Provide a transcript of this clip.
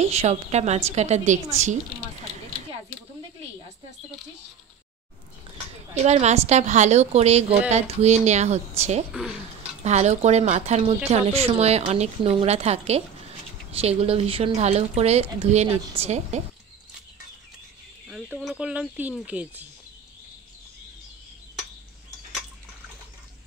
সবটা মাছ কাটা দেখছি। এবার মাছটা ভালো করে গোটা ধুয়ে নেওয়া হচ্ছে। ভালো করে মাথার মধ্যে অনেক সময় অনেক নোংরা থাকে, সেগুলো ভীষণ ভালো করে ধুয়ে নিচ্ছে। আমি তো মনে করলাম 3 কেজি।